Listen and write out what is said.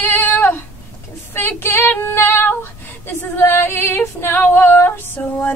I can fake it now. This is life now or so what.